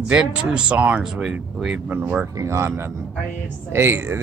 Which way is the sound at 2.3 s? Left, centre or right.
Right.